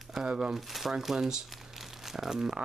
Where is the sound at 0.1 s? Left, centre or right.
Centre.